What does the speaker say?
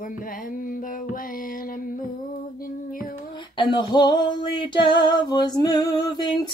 Remember when I moved in you? And the holy dove was moving.